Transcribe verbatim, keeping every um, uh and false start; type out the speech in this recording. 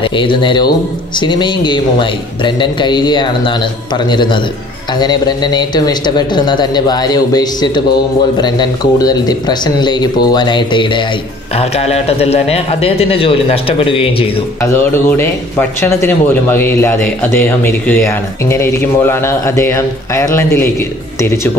ഏതുനേരവും സിനിമയും ഗെയിമുമായി ബ്രെൻഡൻ കഴിയുകയാണെന്നാണ് പറഞ്ഞിരുന്നത്. അങ്ങനെ ബ്രെൻഡൻ ഏറ്റവും ഇഷ്ടപ്പെട്ടിരുന്ന തന്റെ ഭാര്യ ഉപേക്ഷിച്ചിട്ട് പോകുമ്പോൾ ബ്രെൻഡൻ കൂടുതൽ ഡിപ്രഷനിലേക്ക് പോകാനായിട്ട് ഇടയായി. ആ കാലഘട്ടത്തിൽ തന്നെ അദ്ദേഹത്തിന്റെ ജോലി നഷ്ടപ്പെടുകയും ചെയ്തു. അതോടുകൂടെ ഭക്ഷണത്തിന് പോലും വകയില്ലാതെ അദ്ദേഹം ഇരിക്കുകയാണ്. ഇങ്ങനെ ഇരിക്കുമ്പോഴാണ് അദ്ദേഹം അയർലൻഡിലേക്ക് തിരിച്ചു.